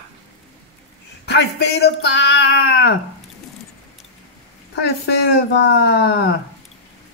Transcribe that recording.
太飞了吧！太飞了吧！